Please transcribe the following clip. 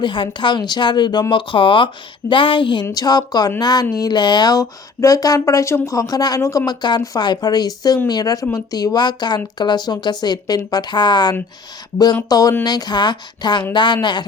ริหารข้าวแห่งชาติหรือดมขได้เห็นชอบก่อนหน้านี้แล้ว โดยการประชุมของคณะอนุกรรมการฝ่ายผลิต ซึ่งมีรัฐมนตรีว่าการกระทรวงเกษตรเป็นประธาน เบื้องต้นนะคะ ทางด้านนาย